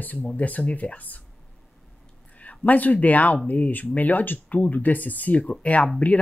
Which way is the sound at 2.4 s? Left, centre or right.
Left.